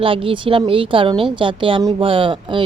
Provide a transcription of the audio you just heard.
লাগিয়েছিলাম এই কারণে যাতে আমি।